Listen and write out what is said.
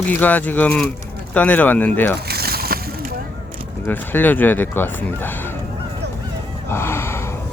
여기가 지금 떠내려 왔는데요. 이걸 살려줘야 될 것 같습니다.